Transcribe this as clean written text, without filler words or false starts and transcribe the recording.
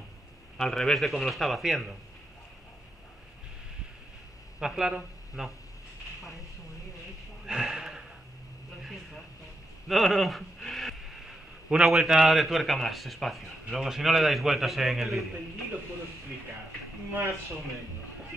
Al revés de como lo estaba haciendo. ¿Más claro? No. Parece un lío eso. Lo siento, ¿eh? No, no. Una vuelta de tuerca más, espacio. Luego, si no, le dais vueltas en el vídeo. Lo entendí, lo puedo explicar. Más o menos.